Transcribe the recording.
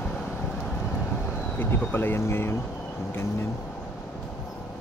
Pwede pa pala yan ngayon. Ganyan.